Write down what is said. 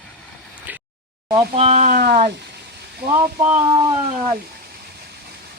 কপাল কপাল।